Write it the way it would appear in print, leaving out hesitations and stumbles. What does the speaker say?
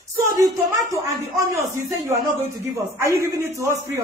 So the tomato and the onions you say you are not going to give us, are you giving it to us free?